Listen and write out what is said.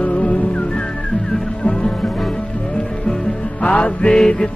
Às vezes.